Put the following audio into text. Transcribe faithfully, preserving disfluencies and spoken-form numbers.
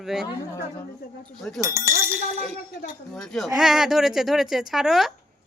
হ্যাঁ হ্যাঁ ধরেছে ধরেছে, ছাড়ো।